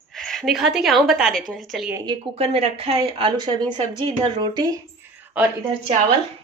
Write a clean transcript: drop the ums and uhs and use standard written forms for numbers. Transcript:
दिखाते क्या हूँ, बता देती हूँ। चलिए, ये कुकर में रखा है आलू सोयाबीन सब्जी, इधर रोटी और इधर चावल।